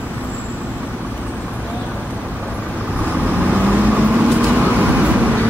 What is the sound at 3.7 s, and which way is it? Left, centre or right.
Vehicle, right.